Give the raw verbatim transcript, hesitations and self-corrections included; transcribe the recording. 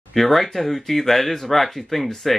You're right, Tehuti, that is a ratchet thing to say.